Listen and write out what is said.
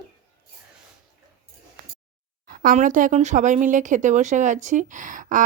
আমরা তো এখন সবাই মিলে খেতে বসে গেছি।